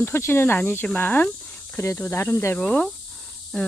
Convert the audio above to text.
토지는 아니지만 그래도 나름대로.